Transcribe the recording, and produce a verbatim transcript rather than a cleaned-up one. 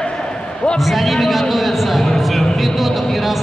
За ними готовятся Федотов Ярослав.